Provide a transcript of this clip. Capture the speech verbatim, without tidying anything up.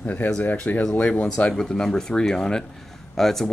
It has it actually has a label inside with the number three on it. Uh, it's a